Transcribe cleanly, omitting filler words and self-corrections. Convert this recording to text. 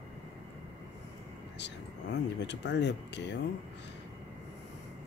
다시 한번 이번 좀 빨리 해볼게요.